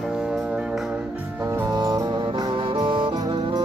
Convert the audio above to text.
(no speech)